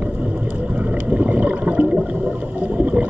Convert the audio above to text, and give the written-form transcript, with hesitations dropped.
(no speech)